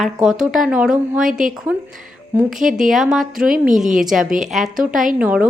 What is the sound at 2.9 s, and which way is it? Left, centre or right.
A woman's voice, centre.